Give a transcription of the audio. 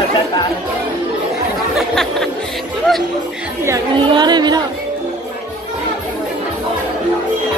ຢາກຫົວເດ້ພີ່ນ້ອງ.